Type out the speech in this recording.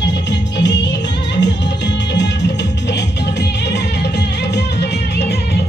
चक्री।